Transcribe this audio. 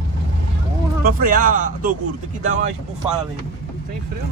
Porra. Pra frear, Toguro, tem que dar uma esbufada ali. Não tem freio.